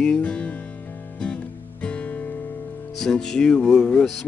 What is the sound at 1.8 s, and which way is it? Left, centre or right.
Music, left.